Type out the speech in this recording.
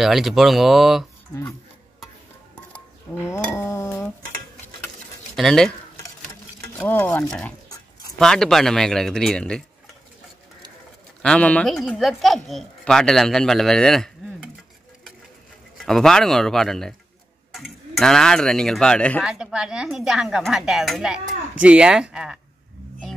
வலிச்சு போடுங்கோ. ஓ. என்னண்டு? ஓ ஒன்றரை. பாட்டு பாடின கிடக்கு திடீரெண்டு. ஆமாம்மா, பாட்டெல்லாம் தான் பாடல வருது. அப்போ பாடுங்க ஒரு பாட்டுண்டு. நான் ஆடுறேன், நீங்கள் பாடு. பாட்டு பாடுனா நீ தாங்க மாட்டேன். சரி, ஏன்?